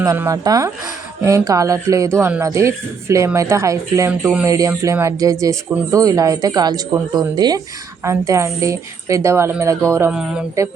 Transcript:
అనమాట. ఏం కాలట్లేదు అన్నది. ఫ్లేమ్ అయితే high flame to medium flame adjust చేసుకుంటూ ఇలా అయితే కాల్చుకుంటుంది. అంతే అండి. పెద్దవాళ్ళ మీద గౌరవం ఉంటే.